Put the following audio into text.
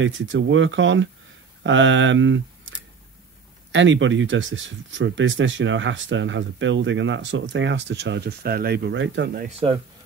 To work on. Anybody who does this for a business, you know, has to and has a building and that sort of thing, has to charge a fair labour rate, don't they? So